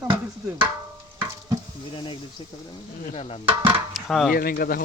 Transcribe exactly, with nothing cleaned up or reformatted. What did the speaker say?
আমার দেখছি তো। বিরিয়ানি একদিন শেখ করে। হ্যাঁ। বিরিয়ানির কথা।